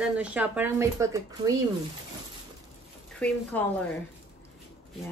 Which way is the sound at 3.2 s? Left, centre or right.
Centre.